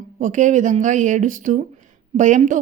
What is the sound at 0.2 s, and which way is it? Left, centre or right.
Speech, right.